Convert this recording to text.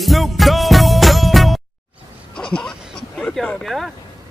भाई क्या हो गया?